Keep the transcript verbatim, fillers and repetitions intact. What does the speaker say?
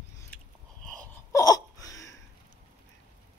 Oh.